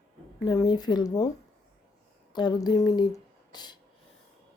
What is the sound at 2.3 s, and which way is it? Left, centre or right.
Speech, centre.